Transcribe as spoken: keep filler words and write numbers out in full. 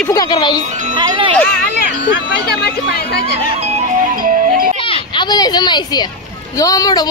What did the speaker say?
ફૂકા કરવા આવી. આ બધા જમાય છે, જોવા મળો.